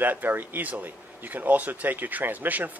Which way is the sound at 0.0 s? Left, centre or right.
Right.